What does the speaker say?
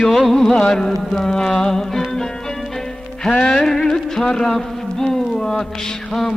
Yollarda her taraf bu akşam.